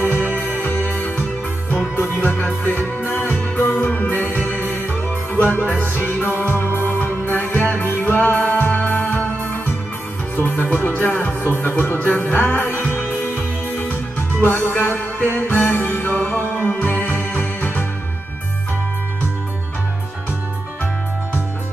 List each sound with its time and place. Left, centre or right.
0.2 s music: left